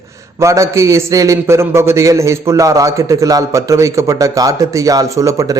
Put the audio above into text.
வடக்கு இஸ்ரேலின் பெரும் பகுதிகள் ஹிஸ்புல்லா ராக்கெட்டுகளால் பற்ற வைக்கப்பட்ட காட்டுத்தீயால் சூழப்பட்டிருக்கிறது.